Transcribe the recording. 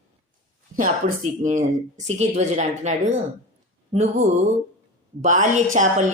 అప్పుడు శిఖిధ్వజుడు అంటున్నాడు, నువ్వు బాల్య చాపల్యం.